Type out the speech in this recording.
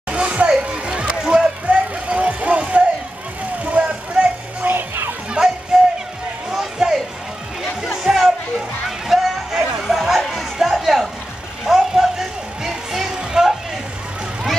Crusade to a breakthrough crusade, to a breakthrough mighty crusade. It shall be there at Bahati Stadium, opposite DC's office. We